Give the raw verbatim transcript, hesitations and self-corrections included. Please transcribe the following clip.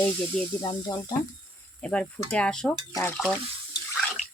এই যে দিয়ে দিলাম জলটা, এবার ফুটে আসুক, তারপর।